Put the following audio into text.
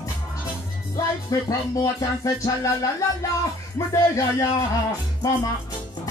Life me promote and say cha la la la la. Me dey ya ya, mama.